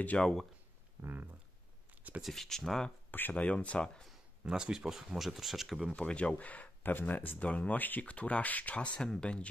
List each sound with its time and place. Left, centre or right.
0.2 s speech: centre
1.0 s speech: right
2.2 s speech: centre
3.1 s speech: left
3.4 s speech: left
4.5 s speech: centre
5.9 s speech: left